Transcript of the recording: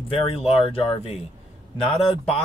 Very large RV. Not a box.